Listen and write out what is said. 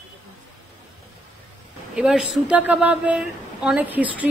এবার সুতা কাবাবের অনেক হিস্ট্রি।